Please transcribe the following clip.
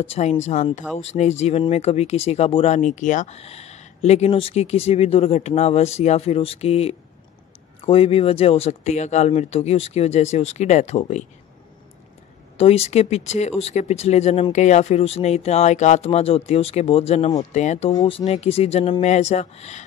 अच्छा इंसान था, उसने इस जीवन में कभी किसी का बुरा नहीं किया, लेकिन उसकी किसी भी दुर्घटनावश या फिर उसकी कोई भी वजह हो सकती है अकाल मृत्यु की, उसकी वजह से उसकी डेथ हो गई। तो इसके पीछे उसके पिछले जन्म के या फिर उसने इतना एक आत्मा जो होती है उसके बहुत जन्म होते हैं, तो वो उसने किसी जन्म में ऐसा।